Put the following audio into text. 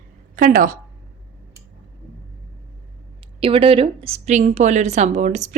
കണ്ടോ, ഇവിടെ ഒരു സ്പ്രിങ് പോലൊരു സംഭവമുണ്ട്.